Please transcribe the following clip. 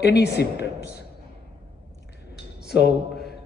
Any symptoms. So